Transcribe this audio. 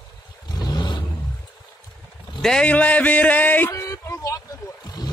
Dej levý rejt!